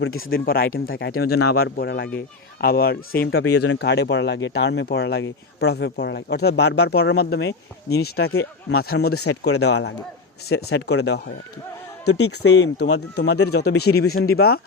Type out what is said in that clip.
কিছুদিন পর আইটেম থাকে, আইটেমের জন্য আবার পড়া লাগে, আবার সেম টপিকের জন্য কার্ডে পড়া লাগে, টার্মে পড়া লাগে, প্রফে পড়া লাগে। অর্থাৎ বারবার পড়ার মাধ্যমে জিনিসটাকে মাথার মধ্যে সেট করে দেওয়া লাগে, সেট করে দেওয়া হয় আর কি। তো ঠিক সেম তোমাদের যত বেশি রিভিশন দিবা।